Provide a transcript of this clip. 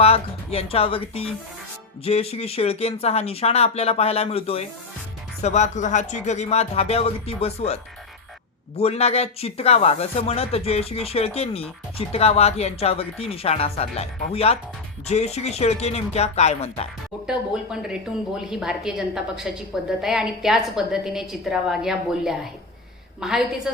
वाघ यांच्यावरती जयश्री शेळकेंचा हा निशाणा आपल्याला पाहायला मिळतोय. सभागृहाची गरिमा धाब्यावरती बसवत बोलणाऱ्या चित्रा वाघ असं म्हणत जयश्री शेळकेंनी चित्रा वाघ यांच्यावरती निशाणा साधलाय. पाहूयात जयश्री शेळके नेमक्या काय म्हणताय. खोटं बोल पण रेटून बोल ही भारतीय जनता पक्षाची पद्धत आहे आणि त्याच पद्धतीने चित्रा वाघ या बोलल्या आहेत. महायुतीचं.